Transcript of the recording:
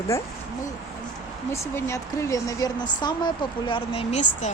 Да? Мы сегодня открыли, наверное, самое популярное место.